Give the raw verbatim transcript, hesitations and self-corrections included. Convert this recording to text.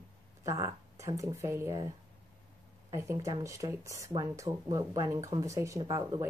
That Tempting Failure, I think, demonstrates when talk when in conversation about the way.